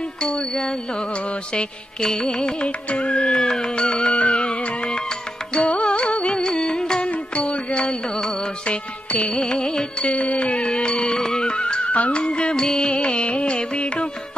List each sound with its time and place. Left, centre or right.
1.5 s music: left
2.6 s music: left
3.4 s music: left
5.6 s music: left
7.1 s music: left
9.4 s music: left
10.2 s music: left
11.1 s music: centre
11.4 s music: left